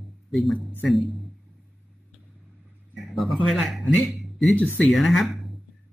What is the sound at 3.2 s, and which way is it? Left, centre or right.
Speech, centre.